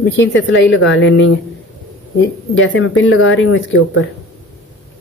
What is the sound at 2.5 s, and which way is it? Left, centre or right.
A woman's voice, left.